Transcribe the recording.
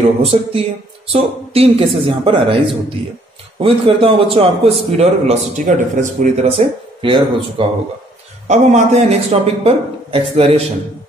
हो सकती है। सो तीन केसेस यहां पर अराइज होती है। उम्मीद करता हूं बच्चों आपको स्पीड और वेलोसिटी का डिफरेंस पूरी तरह से क्लियर हो चुका होगा। अब हम आते हैं नेक्स्ट टॉपिक पर, एक्सेलरेशन।